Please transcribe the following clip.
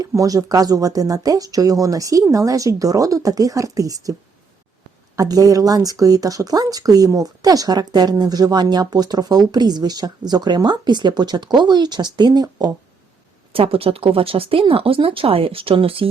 Може вказувати на те, що його носій належить до роду таких артистів. А для ірландської та шотландської мов теж характерне вживання апострофа у прізвищах, зокрема після початкової частини О. Ця початкова частина означає, що носій.